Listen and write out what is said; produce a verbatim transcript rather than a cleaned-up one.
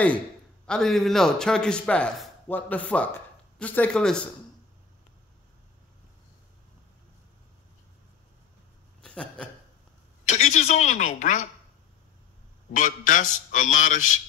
Hey, I didn't even know. Turkish bath. What the fuck? Just take a listen. To each his own, though, bruh. But that's a lot of sh-